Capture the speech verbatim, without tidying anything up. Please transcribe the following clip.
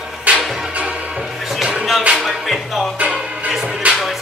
I should have renounced my faith long ago. This were the joys.